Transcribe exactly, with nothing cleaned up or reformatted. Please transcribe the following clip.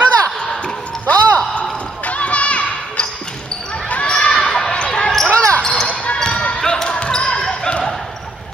だ。そう。黒だ。